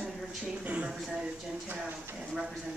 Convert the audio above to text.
Senator Chapin, Representative Gentile, and Representative